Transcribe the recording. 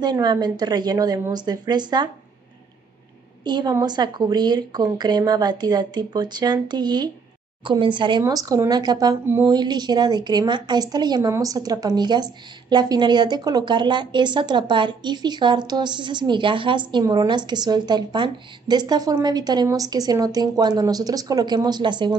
Nuevamente relleno de mousse de fresa y vamos a cubrir con crema batida tipo chantilly. Comenzaremos con una capa muy ligera de crema. A esta le llamamos atrapamigas. La finalidad de colocarla es atrapar y fijar todas esas migajas y moronas que suelta el pan. De esta forma evitaremos que se noten cuando nosotros coloquemos la segunda.